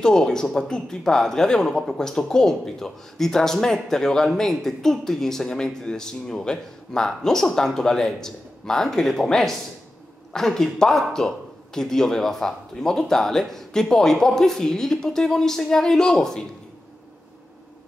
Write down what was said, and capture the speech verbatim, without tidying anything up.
Soprattutto i padri, avevano proprio questo compito di trasmettere oralmente tutti gli insegnamenti del Signore, ma non soltanto la legge, ma anche le promesse, anche il patto che Dio aveva fatto, in modo tale che poi i propri figli li potevano insegnare ai loro figli.